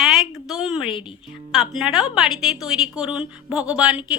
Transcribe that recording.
একদম রেডি। আপনারাও বাড়িতে তৈরি করুন, ভগবানকে।